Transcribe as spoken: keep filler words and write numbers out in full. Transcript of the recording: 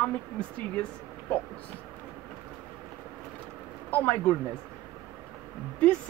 Mysterious box. Oh my goodness, this